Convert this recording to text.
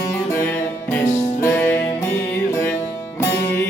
Re, es, re, mi, re, mi.